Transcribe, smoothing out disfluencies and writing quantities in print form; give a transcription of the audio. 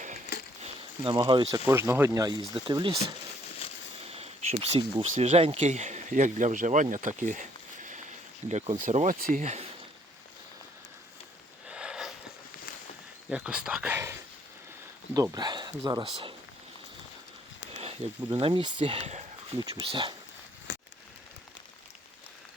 Намагаюся кожного дня їздити в ліс, щоб сік був свіженький, як для вживання, так і для консервації. Якось так. Добре, зараз, як буду на місці, включуся.